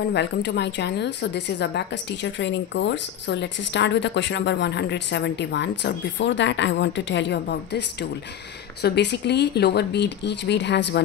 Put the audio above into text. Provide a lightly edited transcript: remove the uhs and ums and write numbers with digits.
And welcome to my channel. So this is Abacus teacher training course. So let's start with the question number 171. So before that, I want to tell you about this tool. So basically lower bead, each bead has one.